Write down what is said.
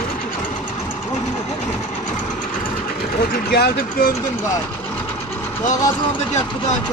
O gün gəldim, döndüm qayıtdım. Bu ağacın onda get budan.